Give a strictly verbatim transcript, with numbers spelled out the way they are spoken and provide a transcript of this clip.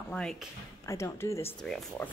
Like I don't do this three or four.